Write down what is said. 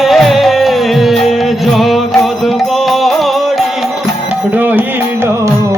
জগৎ বড়ি রহিল।